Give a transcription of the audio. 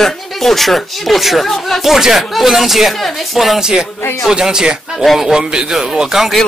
不吃，不吃，不吃，不能切，不能切，不能切。我刚给。